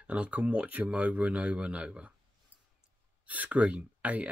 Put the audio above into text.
And I can watch them over and over and over. Scream, 8